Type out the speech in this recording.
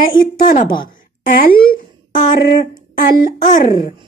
الطلبة. ال أر الأر.